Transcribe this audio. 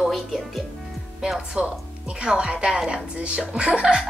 多一点点，没有错。你看我还带了两只熊。